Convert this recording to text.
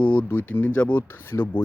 2-3 দিন যাবৎ ছিল।